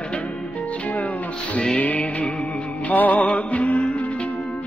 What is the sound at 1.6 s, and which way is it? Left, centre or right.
Music, left.